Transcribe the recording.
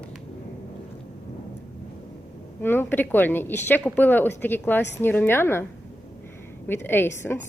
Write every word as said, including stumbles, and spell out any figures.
Ну, прикольні. І ще купила ось такі класні рум'яна від Essence.